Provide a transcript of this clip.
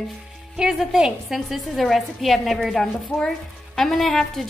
Here's the thing, since this is a recipe I've never done before, I'm gonna have to